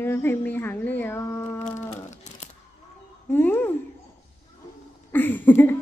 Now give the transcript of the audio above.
Nqhis mis heev li os.